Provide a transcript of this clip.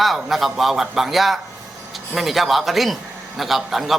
นะครับว่าวัดบางยะ ไม่มีเจ้าบ่าวกระดิ่นนะครับท่านก็